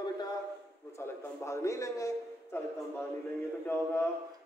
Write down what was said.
बेटा, वो चालकता में भाग नहीं लेंगे, चालकता में भाग नहीं लेंगे तो क्या होगा?